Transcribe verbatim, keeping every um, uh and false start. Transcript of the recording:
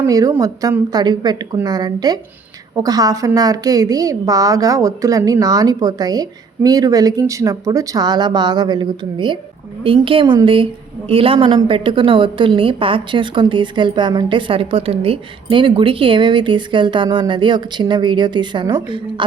మీరు మొత్తం తడిపి పెట్టుకున్నారంటే ఒక హాఫ్ అన్ అవర్కే ఇది బాగా ఒత్తులన్నీ నానిపోతాయి. మీరు వెలిగించినప్పుడు చాలా బాగా వెలుగుతుంది. ఇంకేముంది, ఇలా మనం పెట్టుకున్న ఒత్తుల్ని ప్యాక్ చేసుకొని తీసుకెళ్ళిపోయామంటే సరిపోతుంది. నేను గుడికి ఏవేవి తీసుకెళ్తాను అన్నది ఒక చిన్న వీడియో తీశాను.